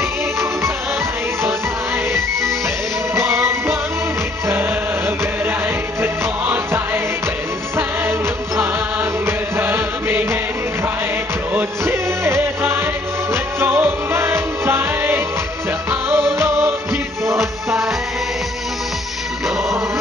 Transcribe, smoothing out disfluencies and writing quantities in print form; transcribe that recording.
ของเธอให้สดใส เป็นความหวังให้เธอเมื่อใดเธอท้อใจ เป็นแสงนำทางเมื่อเธอไม่เห็นใครโปรดเชื่อใจ และจงมั่นใจ จะเอาโลกที่สดใส โลก